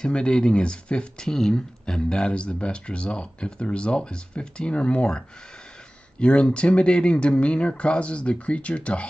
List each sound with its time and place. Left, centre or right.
0.0 s speech: centre